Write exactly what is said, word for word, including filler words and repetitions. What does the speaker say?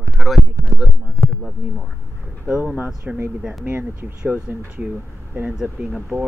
How do I make my little monster love me more? The little monster may be that man that you've chosen to that ends up being a bore.